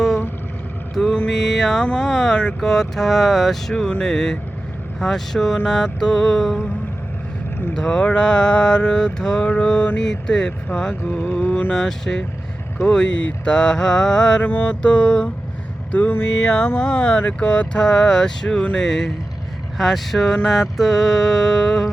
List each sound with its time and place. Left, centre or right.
0.9 s vehicle: centre
1.3 s speech: centre
7.7 s speech: centre
11.0 s music: left
11.7 s speech: centre
14.4 s speech: left
15.9 s music: left
16.2 s speech: centre